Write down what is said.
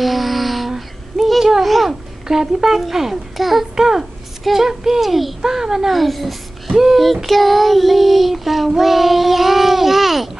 Need your help. Grab your backpack. Let's go. Jump in. Vamonos. You can lead the way.